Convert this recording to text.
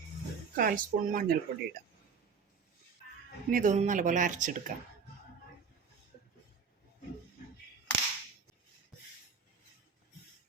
1/4 spoon മഞ്ഞൾപ്പൊടി ഇടാം. ഇനി ഇതൊന്ന് നല്ലപോലെ അരച്ചെടുക്കാം.